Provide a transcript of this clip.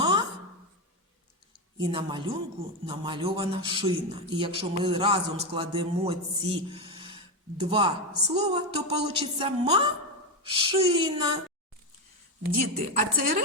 І на малюнку намальована шина. І якщо ми разом складемо ці два слова, то получиться машина. Діти, а цей